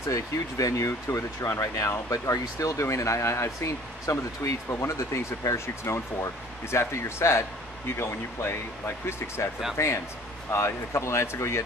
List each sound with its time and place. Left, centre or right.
0.1 s speech: left
5.4 s speech: left
5.9 s speech: left